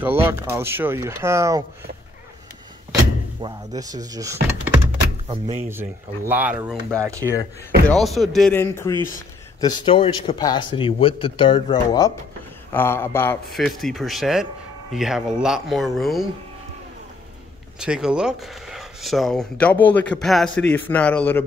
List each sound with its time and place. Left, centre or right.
0.3 s speech: centre
2.9 s speech: centre
5.3 s speech: right
5.7 s speech: centre
7.9 s speech: centre
17.7 s speech: centre